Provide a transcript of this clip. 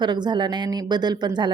फरक झाला नाही आणि बदल पण झाला.